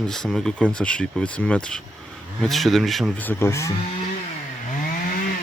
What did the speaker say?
Do samego końca, czyli powiedzmy 1,70 m wysokości.